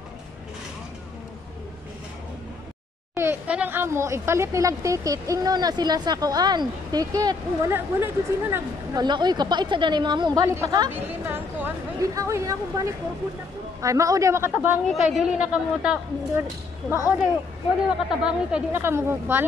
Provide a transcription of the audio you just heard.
Kanang amo igpalit nilag ticket, ingno na sila sa kuan, ticket. Oh, wala gyud sila nag Wala oy, kapait sa danay mga amo, balik pa ka. Bili na ang kuan. Di na oy, di na ako balik for good na ko. Ay mao day makatabangi kay dili na kamo ta mao day makatabangi kay di na kamo balik.